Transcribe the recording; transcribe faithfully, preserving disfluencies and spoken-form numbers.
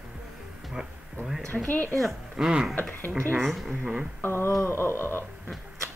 What? What? Tucking it in a, Mm. a pen case? Mm-hmm, mm-hmm. Oh, oh, oh, oh.